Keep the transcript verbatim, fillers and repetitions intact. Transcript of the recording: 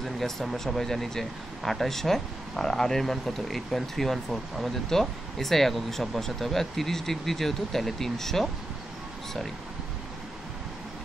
Gas তো আমরা সবাই জানি যে আঠাশ হয়, আর আর এর মান কত? Eight point three one four. আমাদের তো এসআই এককে সব বসাতে হবে। আর তিরিশ ডিগ্রি যেহেতু, তাহলে তিনশো, সরি।